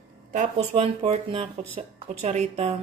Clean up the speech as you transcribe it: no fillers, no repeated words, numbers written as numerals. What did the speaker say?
Tapos 1/4 na kutsaritang